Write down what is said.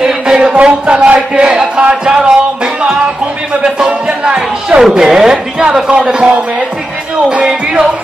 နေဆုံးတက်လိုက်တဲ့အခါကျတော့မိမကိုပြမပဲဆုံးပြလိုက် ရှုပ်တယ် ဒီညတော့ကောင်းတယ်ခေါ်မယ်စိတ်ကင်းကိုဝင်ပြီးတော့။